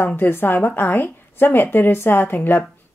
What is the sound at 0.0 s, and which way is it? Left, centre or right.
Speech, left.